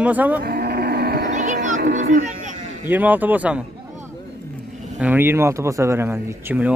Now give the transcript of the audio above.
Bo'lsami? 26 bo'lsami? Mana buni 26 bo'lsa beraman. 2 million.